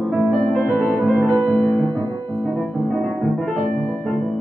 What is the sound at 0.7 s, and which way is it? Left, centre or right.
Music, centre.